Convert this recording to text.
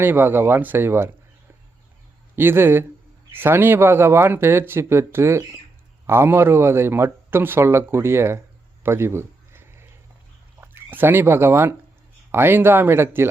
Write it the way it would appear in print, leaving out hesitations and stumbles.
சனி பகவான் செய்வார். இது சனி பகவான் பெயர்ச்சி பெற்று அமருவதை மட்டும் சொல்லக்கூடிய பதிவு. சனி பகவான் 5ஆம் இடத்தில்.